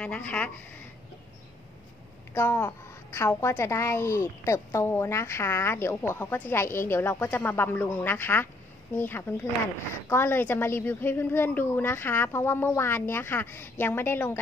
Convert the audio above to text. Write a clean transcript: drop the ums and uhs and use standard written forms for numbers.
นะคะ ก็เขาก็จะได้เติบโตนะคะ เดี๋ยวหัวเขาก็จะใหญ่เอง เดี๋ยวเราก็จะมาบำรุงนะคะ นี่ค่ะเพื่อนๆ ก็เลยจะมารีวิวให้เพื่อนๆดูนะคะ เพราะว่าเมื่อวานเนี้ยค่ะ ยังไม่ได้ลง